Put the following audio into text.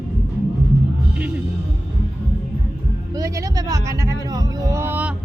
เพื่อนอย่าลืมไปบอกกันนะคะพี่น้องอยู่